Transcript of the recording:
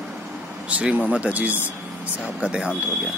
श्री मोहम्मद अजीज़ साहब का देहांत हो गया।